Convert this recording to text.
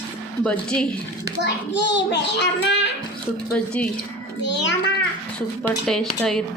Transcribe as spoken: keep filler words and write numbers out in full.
ಬಜ್ಜಿ, ಸುಟ್ಟು ಬಜ್ಜಿ super taste ಆಗಿರ್ತದೆ.